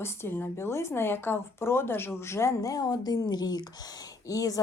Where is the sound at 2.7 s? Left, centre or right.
Left.